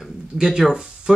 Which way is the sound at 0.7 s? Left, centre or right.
Centre.